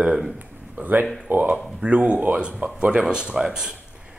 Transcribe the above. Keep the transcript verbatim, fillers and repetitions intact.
red or blue or whatever stripes.